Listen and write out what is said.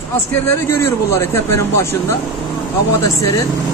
Askerleri görüyor bunları tepenin başında. Havada serin.